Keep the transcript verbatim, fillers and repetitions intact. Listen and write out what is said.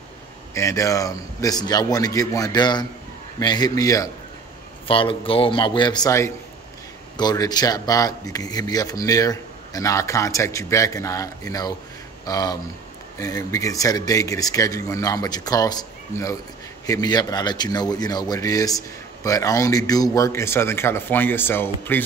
And, um, listen, y'all wanna get one done, man, hit me up. Follow, go on my website, go to the chat bot. You can hit me up from there, and I'll contact you back, and I, you know, um, and we can set a date, get a schedule. You wanna know how much it costs, you know, hit me up and I'll let you know what, you know, what it is. But I only do work in Southern California, so please.